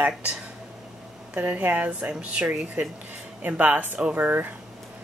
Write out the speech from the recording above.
That it has. I'm sure you could emboss over.